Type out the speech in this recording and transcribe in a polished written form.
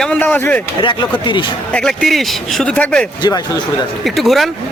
কেমন দাম আসবে? এটা 1,30,000। 1,30,000। সুযোগ থাকবে? জি ভাই, সুযোগ সুবিধা আছে। একটু ঘোরান।